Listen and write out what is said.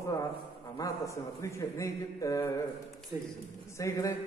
Amata senatrice Segre.